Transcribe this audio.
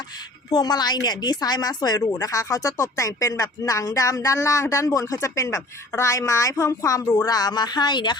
พวงมาลัยเนี่ยดีไซน์มาสวยหรูนะคะ เขาจะตกแต่งเป็นแบบหนังดำด้านล่างด้านบนเขาจะเป็นแบบลายไม้เพิ่มความหรูหรามาให้นะ